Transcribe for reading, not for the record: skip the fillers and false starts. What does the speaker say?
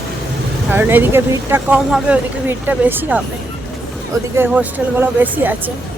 কারণ এদিকে ভিড়টা কম হবে, ওদিকে ভিড়টা বেশি হবে, ওদিকে হোস্টেলগুলো বেশি আছে।